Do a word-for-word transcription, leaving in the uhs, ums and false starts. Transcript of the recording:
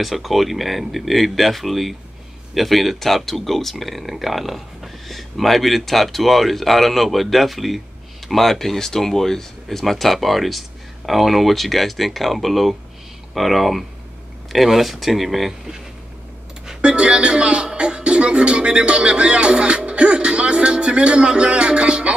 Sarkodie, man. They definitely, definitely the top two goats, man, in Ghana. Might be the top two artists, I don't know, but definitely, in my opinion, Stonebwoy is, is my top artist. I don't know what you guys think, comment below. But um, hey man, let's continue, man.